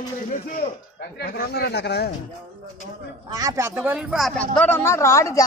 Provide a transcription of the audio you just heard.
పెద్ద పెద్దోడు ఉన్నాడు రాడు.